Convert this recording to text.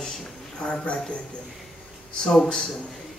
And chiropractic and soaks and